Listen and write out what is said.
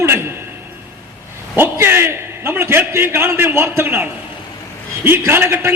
ഒക്കെ നമ്മൾ കേൾക്കുകയും കാണുകയും വാർത്തകളാണ്. ഈ കാലഘട്ടം.